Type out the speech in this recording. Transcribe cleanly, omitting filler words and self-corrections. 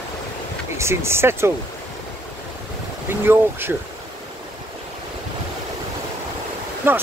It's in Settle, in Yorkshire. Not